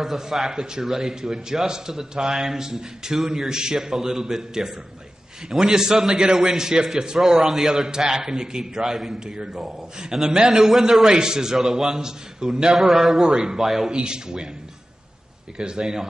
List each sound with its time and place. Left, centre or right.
0.0 s a man's voice: centre
12.7 s a man's voice: centre
13.9 s speech: right
15.5 s a man's voice: centre